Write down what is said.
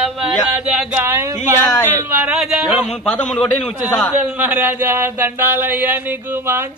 మహారాజా, గాయం మహారాజా. పాత ముందు కొట్టి నువ్వు వచ్చేసా. మహారాజా, దండాలయ్యా నీకు.